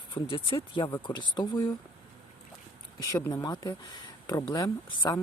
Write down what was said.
Фунгіцид я використовую, щоб не мати проблем саме.